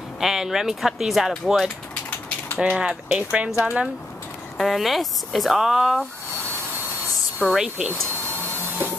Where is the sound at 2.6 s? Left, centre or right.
Centre.